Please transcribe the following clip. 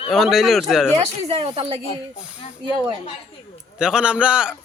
এখন ডেইলি উঠছে আর। গ্যাস হয়ে যায়, তার লাগি ইয়ে হয় না। এখন আমরা।